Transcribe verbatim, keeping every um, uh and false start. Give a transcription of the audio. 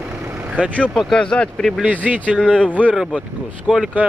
Хочу показать приблизительную выработку, сколько.